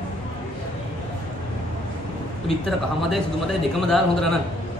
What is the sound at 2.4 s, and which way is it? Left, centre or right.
A man's voice, centre.